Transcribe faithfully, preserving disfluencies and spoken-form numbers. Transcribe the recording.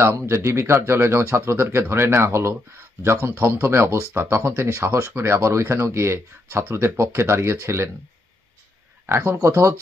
যে ডিবি কার্যালয়ে যখন ছাত্রদেরকে ধরে নেওয়া হলো, যখন থমথমে অবস্থা, তখন তিনি সাহস করে আবার ওইখানেও গিয়ে ছাত্রদের পক্ষে দাঁড়িয়েছিলেন। এখন কথা হচ্ছে।